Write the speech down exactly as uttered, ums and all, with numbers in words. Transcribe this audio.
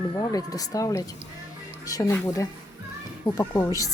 Добавлять, доставлять, що не буде в упаковочці.